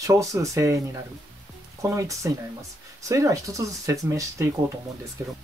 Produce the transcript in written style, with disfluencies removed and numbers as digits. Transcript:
少数精鋭になる。この5つになります。それでは一つずつ説明していこうと思うんですけど、